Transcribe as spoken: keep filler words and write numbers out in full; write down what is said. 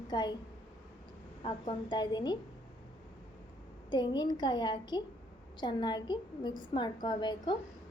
ಕಾಯಿ ಹಾಕ್ಕೊತಾ ಇದ್ದೀನಿ. ತೆಂಗಿನಕಾಯಿ ಹಾಕಿ ಚೆನ್ನಾಗಿ ಮಿಕ್ಸ್ ಮಾಡ್ಕೋಬೇಕು.